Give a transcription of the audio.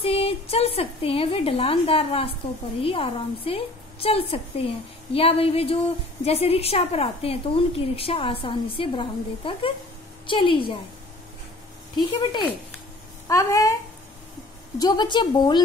से चल सकते हैं वे ढलानदार रास्तों पर ही आराम से चल सकते हैं, या भाई वे जो जैसे रिक्शा पर आते हैं तो उनकी रिक्शा आसानी से बरामदे तक चली जाए। ठीक है बेटे। अब है जो बच्चे बोल।